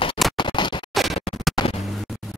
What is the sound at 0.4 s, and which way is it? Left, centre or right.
Scratch, left.